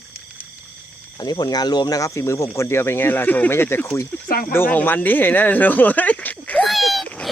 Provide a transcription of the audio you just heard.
อันนี้ผลงานรวมนะครับฝีมือผมคนเดียวเป็นไงล่ะโถไม่อยากจะคุย ดูของมันดิเห็นไหมดู